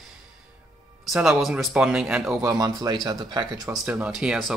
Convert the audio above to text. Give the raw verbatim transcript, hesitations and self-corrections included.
Seller wasn't responding, and over a month later the package was still not here, so